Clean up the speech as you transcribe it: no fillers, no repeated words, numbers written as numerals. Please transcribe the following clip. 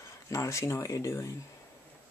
Not if you know what you're doing.